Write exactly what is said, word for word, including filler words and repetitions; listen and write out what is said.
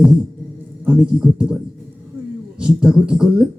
দেখি আমি কি করতে পারি। শিব ঠাকুর কি করলেন?